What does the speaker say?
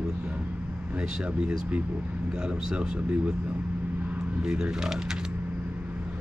With them, and they shall be his people, and God himself shall be with them and be their God.